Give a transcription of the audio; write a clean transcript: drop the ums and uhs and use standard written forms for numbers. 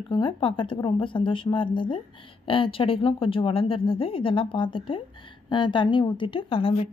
இருக்குங்க. பார்க்கறதுக்கு ரொம்ப சந்தோஷமாக இருந்தது. செடிகளும் கொஞ்சம் வளர்ந்துருந்தது. இதெல்லாம் பார்த்துட்டு தண்ணி ஊற்றிட்டு கிளம்பிட்டேன்.